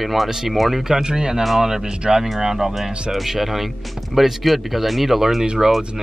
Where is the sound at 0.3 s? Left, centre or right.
Centre.